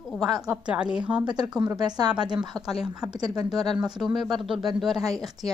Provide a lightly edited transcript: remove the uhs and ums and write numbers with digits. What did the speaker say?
وبغطي عليهم، بتركهم ربع ساعة، بعدين بحط عليهم حبة البندورة المفرومة. برضو البندورة هاي اختيارية.